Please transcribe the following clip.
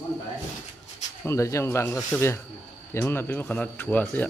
Nó để trong vàng có sư bia. Thì hôm nay bên khả năng chùa xí ạ.